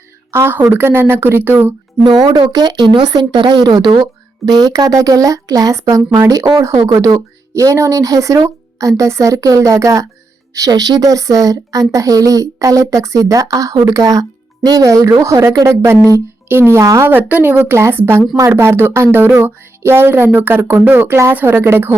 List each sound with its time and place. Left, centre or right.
0.3 s a woman's voice: right
0.7 s music: right
2.0 s a woman's voice: right
10.5 s speech: right
14.8 s a woman's voice: right
15.9 s music: right
17.1 s music: right